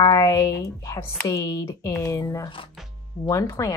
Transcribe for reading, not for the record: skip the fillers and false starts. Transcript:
I have stayed in one plant.